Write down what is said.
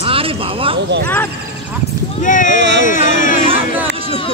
আরে বাবা।